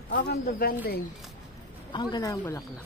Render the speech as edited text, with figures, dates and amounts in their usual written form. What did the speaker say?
Welcome to vending. Ang ganda ng bulaklak.